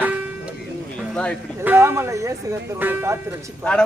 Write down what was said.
வா இப்படி. எல்லாம் வல்ல இயேசு கர்த்தர் உன்னை காத்து ரட்சிப்பார். அட.